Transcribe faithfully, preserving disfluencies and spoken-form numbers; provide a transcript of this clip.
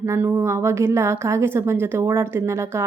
ನಾನು ಅವಾಗೆಲ್ಲ ಕಾಗೆ ಸಬ್ಬನ್ ಜೊತೆ ಓಡಾಡ್ತಿದ್ನಲ್ಲ.